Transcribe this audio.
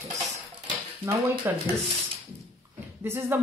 Yes. Now I cut this. This is the